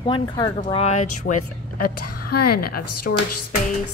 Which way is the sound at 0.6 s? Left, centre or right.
Left.